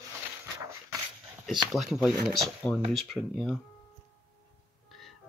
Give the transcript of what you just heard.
It's black and white and it's on newsprint, yeah.